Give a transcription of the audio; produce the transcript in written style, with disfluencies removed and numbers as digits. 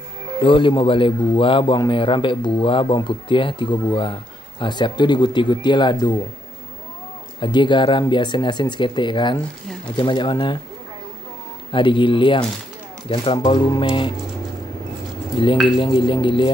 Tu 15 buah, bawang merah ampek buah, bawang putiah tigo buah. Siap tu diguti-guti lado. Agiah garam, bia asin-asin saketek kan. Ya. Macam banyak mana? Digiliang. Jan talampau lumek. Giliang, giliang, giliang, giliang.